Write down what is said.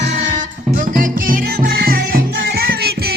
உங்க கிருபை எங்களை விட்டு.